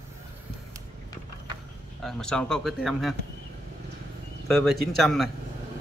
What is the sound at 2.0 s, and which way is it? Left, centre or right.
Speech, centre.